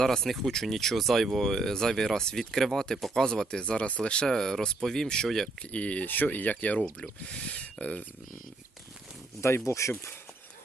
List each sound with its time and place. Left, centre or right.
0.0 s speech: centre
3.6 s speech: left
5.7 s speech: left
9.6 s speech: left